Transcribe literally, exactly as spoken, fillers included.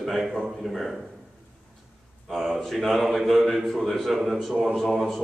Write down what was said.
Bankrupting America. Uh, she not only voted for this evidence, so on, so on, so